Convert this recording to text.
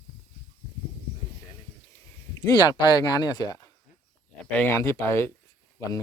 นี่อยากไปงานเนี่ยเสีย ไปงานที่ไป วัน